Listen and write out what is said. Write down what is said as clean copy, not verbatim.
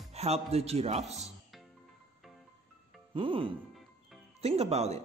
Help the giraffes? Think about it.